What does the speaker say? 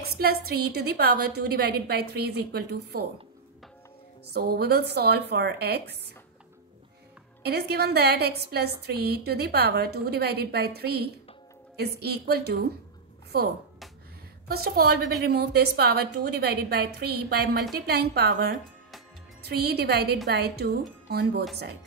X plus 3 to the power 2 divided by 3 is equal to 4. So we will solve for x. It is given that x plus 3 to the power 2 divided by 3 is equal to 4. First of all, we will remove this power 2 divided by 3 by multiplying power 3 divided by 2 on both sides.